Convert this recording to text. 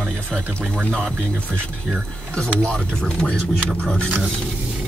Money effectively. We're not being efficient here. There's a lot of different ways we should approach this.